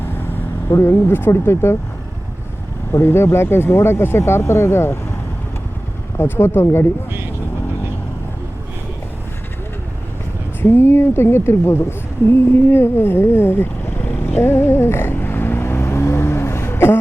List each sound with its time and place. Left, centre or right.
0.8 s speech: left
2.9 s speech: left
6.1 s speech: left
10.6 s speech: left
14.4 s vehicle: left